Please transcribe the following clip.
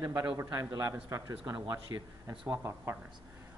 But over time, the lab instructor is going to watch you and swap out partners.